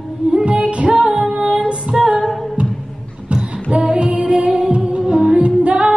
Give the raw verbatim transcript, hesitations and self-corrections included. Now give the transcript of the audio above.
And they come unstuck, lady, running down.